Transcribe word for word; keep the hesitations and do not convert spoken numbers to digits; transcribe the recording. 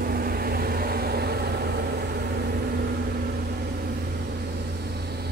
(no speech)